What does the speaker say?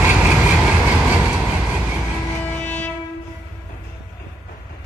(no speech)